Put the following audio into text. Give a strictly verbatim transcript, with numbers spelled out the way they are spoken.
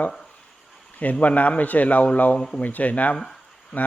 เห็นว่าน้ำไม่ใช่เราเราก็ไม่ใช่น้ำ